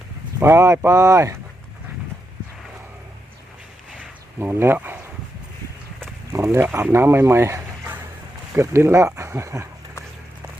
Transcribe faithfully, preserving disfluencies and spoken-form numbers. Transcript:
ไปไป นอนแล้ว นอนแล้วอาบน้ำใหม่ๆ เกิดดินแล้ว